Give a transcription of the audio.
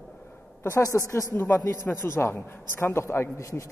Das heißt, das Christentum hat nichts mehr zu sagen. Es kann doch eigentlich nicht.